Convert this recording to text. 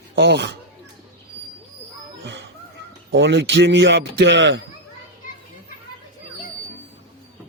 Ah. Onu kim yaptı?